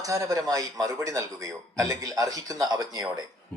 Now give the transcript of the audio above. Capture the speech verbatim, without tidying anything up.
സമാധാനപരമായി മറുപടി നൽകുകയോ അല്ലെങ്കിൽ അർഹിക്കുന്ന അവജ്ഞയോടെ.